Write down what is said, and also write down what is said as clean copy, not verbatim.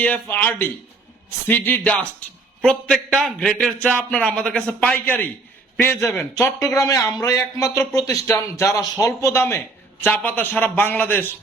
BFRD, CD dust, প্রত্যেকটা গ্রেটের চা আপনারা আমাদের কাছে পাইকারি পেয়ে যাবেন। চট্টগ্রামে আমরাই একমাত্র প্রতিষ্ঠান যারা স্বল্প দামে চা পাতা সারা বাংলাদেশ।